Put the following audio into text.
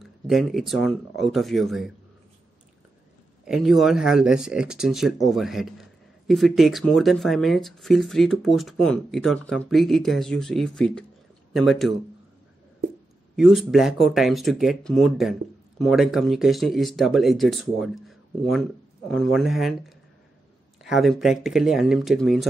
Then it's on out of your way. And you all have less existential overhead. If it takes more than 5 minutes, feel free to postpone it or complete it as you see fit. Number 2. Use blackout times to get more done. Modern communication is double-edged sword. On one hand, having practically unlimited means